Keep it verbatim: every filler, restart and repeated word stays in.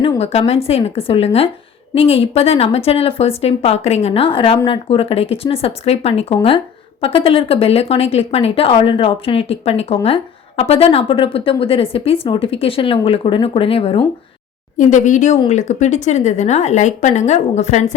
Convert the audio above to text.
உங்கள் கமெண்ட்ஸை எனக்கு சொல்லுங்கள். நீங்கள் இப்போ தான் நம்ம சேனலை ஃபர்ஸ்ட் டைம் பார்க்குறீங்கன்னா ராம்நாட் கூரை கடை கிச்சனை சப்ஸ்கிரைப் பண்ணிக்கோங்க. பக்கத்தில் இருக்க பெல் ஐக்கானை கிளிக் பண்ணிவிட்டு ஆல் என்ற ஆப்ஷனை டிக் பண்ணிக்கோங்க. அப்போ தான் நான் போடுற புத்தம் புது ரெசிபிஸ் நோட்டிஃபிகேஷனில் உங்களுக்கு உடனுக்குடனே வரும். இந்த வீடியோ உங்களுக்கு பிடிச்சிருந்ததுன்னா லைக் பண்ணுங்கள். உங்கள் ஃப்ரெண்ட்ஸ்.